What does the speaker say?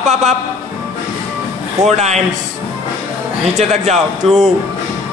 Up up 4 times. नीचे तक जाओ। 2।